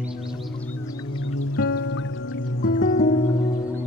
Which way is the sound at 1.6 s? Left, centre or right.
Left.